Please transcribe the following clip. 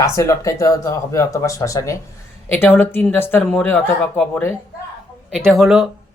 গাছে লটকাইতে হবে অথবা শ্মশানে। এটা হলো তিন রাস্তার মোড়ে অথবা কবরে। এটা হলো।